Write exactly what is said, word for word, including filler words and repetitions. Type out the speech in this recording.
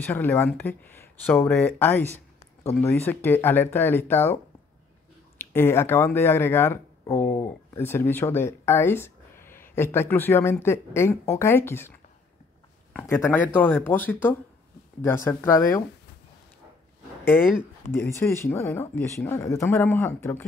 Relevante sobre I C E, cuando dice que alerta de listado, eh, acaban de agregar o el servicio de I C E está exclusivamente en O K X, que están abiertos los depósitos de hacer tradeo el dice diecinueve, ¿no? diecinueve. De todas maneras, vamos a, creo que